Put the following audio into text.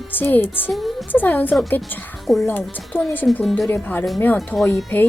진짜 자연스럽게 쫙 올라오죠. 톤이신 분들이 바르면 더 이